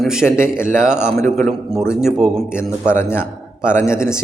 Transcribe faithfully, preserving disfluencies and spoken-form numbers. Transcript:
മനുഷ്യന്റെ എല്ലാ അമലുകളും മുറിഞ്ഞു പോകും എന്ന് പറഞ്ഞ പറഞ്ഞതിന്.